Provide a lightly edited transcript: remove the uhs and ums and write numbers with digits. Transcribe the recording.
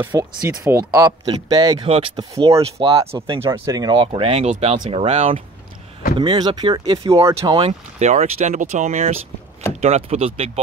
The seats fold up, there's bag hooks, the floor is flat so things aren't sitting at awkward angles, bouncing around. The mirrors up here, if you are towing, they are extendable tow mirrors. Don't have to put those big